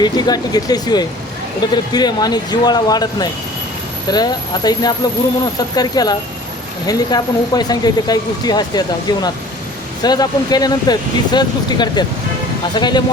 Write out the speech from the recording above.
भेटीगाठी घेतल्याशिवाय कुठेतरी प्रेम आणि जिव्हाळा वाढत नाही. तर आता इथने आपलं गुरु म्हणून सत्कार केला आणि ह्यांनी काय आपण उपाय सांगितले, ते काही गोष्टी असते आता जीवनात सहज आपण केल्यानंतर ती सहज गोष्टी करतात. असं काही लय.